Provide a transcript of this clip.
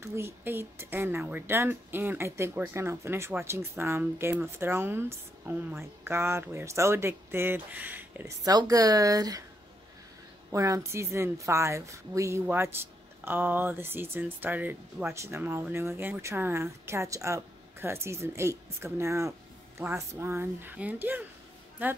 We ate and now we're done, and I think we're gonna finish watching some Game of Thrones. Oh my god, we are so addicted. It is so good. We're on season 5. We watched all the seasons, started watching them all new again. We're trying to catch up because season 8 is coming out, last one. And yeah, that's